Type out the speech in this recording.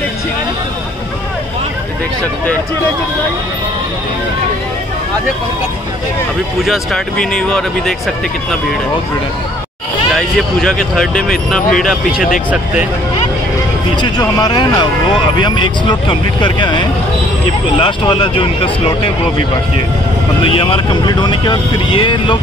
ये देख सकते हैं, अभी पूजा स्टार्ट भी नहीं हुआ और अभी देख सकते हैं कितना भीड़ है। बहुत भीड़ है। गाइस ये पूजा के थर्ड डे में इतना भीड़ है, आप पीछे देख सकते हैं। पीछे जो हमारा है ना, वो अभी हम एक स्लॉट कंप्लीट करके आए हैं, ये लास्ट वाला जो इनका स्लॉट है वो अभी बाकी है। मतलब ये हमारा कंप्लीट होने के बाद फिर ये लोग।